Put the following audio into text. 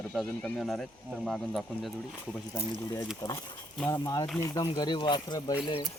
रुपये अजून कमी होणार आहेत. तर मागून दाखवून द्या जोडी. खूप अशी चांगली जोडी आहे दिसायला. मारत नाही, एकदम गरीब वासरं बैल आहे.